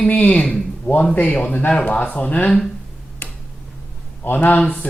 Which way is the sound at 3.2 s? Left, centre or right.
Left.